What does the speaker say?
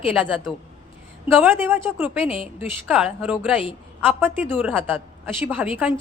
केला जातो. गवळदेवाच्या कृपेने दुष्काळ, रोगराई, आपत्ती दूर राहतात अशी भाविकांची.